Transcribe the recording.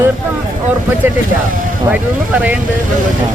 തീർത്തും ഓർമ്മിച്ചിട്ടില്ല. വരുമെന്ന് പറയുന്നുണ്ട്.